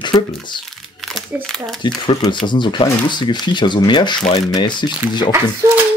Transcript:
Tribbles. Was ist das? Die Tribbles, das sind so kleine lustige Viecher, so meerschweinmäßig, die sich auf dem So.